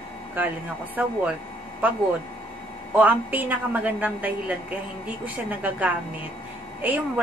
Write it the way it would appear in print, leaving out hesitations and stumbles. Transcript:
Galing ako sa work, pagod. O ang pinakamagandang dahilan kaya hindi ko siya nagagamit, eh yung